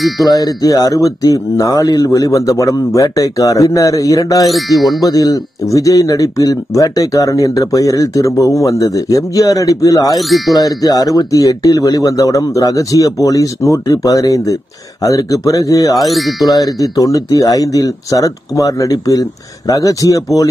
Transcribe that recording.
1964 வெளிவந்த படம் வேட்டைக்காரன். பின்னர் 2009 விஜய் நடிப்பில் வேட்டைக்காரன் என்ற பெயரில் திரும்பவும் வந்தது. எம்ஜிஆர் நடிப்பில் 1968 வெளிவந்த படம் ரகசிய போலீஸ் 115. அதற்கு பிறகு 1995 சரத்குமார் நடிப்பில் ரகசிய போலீஸ்.